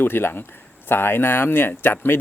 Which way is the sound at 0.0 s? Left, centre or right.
Left.